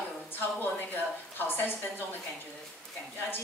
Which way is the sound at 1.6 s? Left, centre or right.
Left.